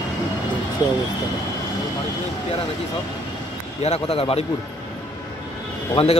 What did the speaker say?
দেখছো অবস্থাটা। বারুইপুরের পেয়ারা নাকি সব? পেয়ারা কোথাকার? বারুইপুর। ওখান থেকে।